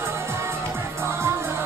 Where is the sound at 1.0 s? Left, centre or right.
Right.